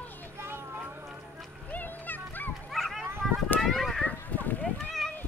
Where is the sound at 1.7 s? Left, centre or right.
Left.